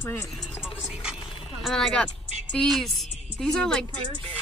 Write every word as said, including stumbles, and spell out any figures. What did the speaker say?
Wait. And then I got these. These are like.